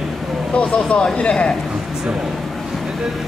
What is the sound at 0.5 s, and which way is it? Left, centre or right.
Speech, left.